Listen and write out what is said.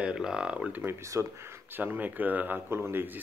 La ultimul episod, și anume că acolo unde există